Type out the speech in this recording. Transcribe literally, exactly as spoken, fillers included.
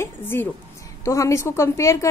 Zero. तो हम इसको कंपेयर कर।